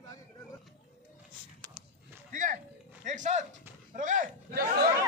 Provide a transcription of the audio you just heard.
ठीक है, एक साथ करोगे?